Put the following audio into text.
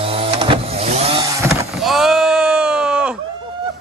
Oh!